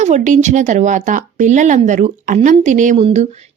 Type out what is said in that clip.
వడ్డించిన తరువాత పిల్లలందరూ అన్నం తినే ముందు.